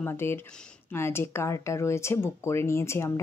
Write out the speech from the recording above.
আমাদের যে কারটা রয়েছে বুক করে নিয়েছি আমরা।